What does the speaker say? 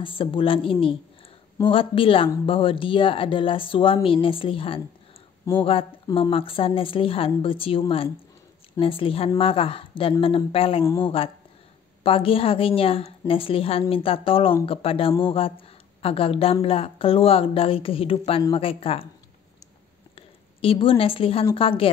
Sebulan ini. Murad bilang bahwa dia adalah suami Neslihan. Murad memaksa Neslihan berciuman. Neslihan marah dan menempeleng Murad. Pagi harinya, Neslihan minta tolong kepada Murad agar Damla keluar dari kehidupan mereka. Ibu Neslihan kaget.